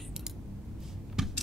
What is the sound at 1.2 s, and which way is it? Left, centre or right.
Typing, centre.